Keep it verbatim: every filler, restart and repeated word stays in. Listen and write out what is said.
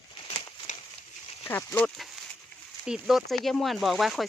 ขับรถ ติดรถซะเยอะม่วนบอกว่าคอย